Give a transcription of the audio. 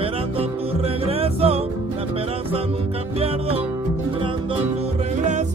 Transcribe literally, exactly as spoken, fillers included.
Esperando tu regreso, la esperanza nunca pierdo. Esperando tu regreso.